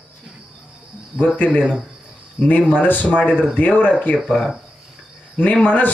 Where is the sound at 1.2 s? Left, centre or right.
Left.